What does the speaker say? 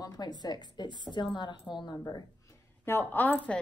1.6. It's still not a whole number. Now, often